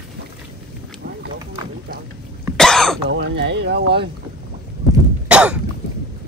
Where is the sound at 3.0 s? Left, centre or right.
Right.